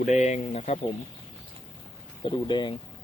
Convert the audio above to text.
แดงนะครับผม ประดู่แดง